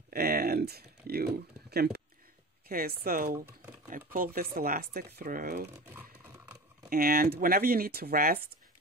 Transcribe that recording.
And you can, okay, so I pulled this elastic through, and whenever you need to rest,